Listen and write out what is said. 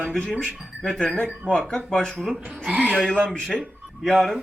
Başlangıcıymış. Veterine muhakkak başvurun. Çünkü yayılan bir şey. Yarın.